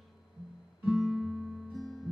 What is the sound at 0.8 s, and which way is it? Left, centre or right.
Guitar, centre.